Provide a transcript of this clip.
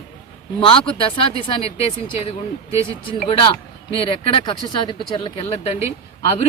మాకు దశ దిశ నిర్దేశించింది కూడా మీరు ఎక్కడ కక్ష సాధింపు చర్యలకు వెళ్ళొద్దండి. అభివృద్ధి.